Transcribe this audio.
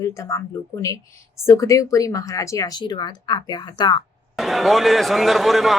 તમામ લોકોને સુખદેવપુરી મહારાજે આશીર્વાદ આપ્યા હતા. બોલીએ સુંદરપુરી.